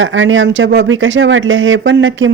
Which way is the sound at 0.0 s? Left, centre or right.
Right.